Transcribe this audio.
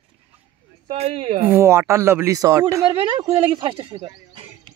सही है। What a lovely shot. उड़ मरबे ना खुद लगी फास्ट फेंक।